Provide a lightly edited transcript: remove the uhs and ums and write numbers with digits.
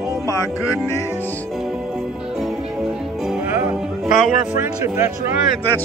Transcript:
Oh my goodness. Power of friendship. That's right. That's